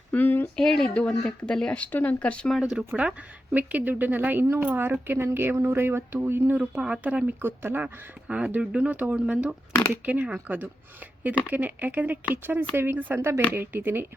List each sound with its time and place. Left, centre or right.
0.1 s a sound: left
0.5 s speech: centre
1.8 s speech: left
2.6 s speech: centre
2.9 s speech: right
6.8 s speech: right
13.1 s speech: right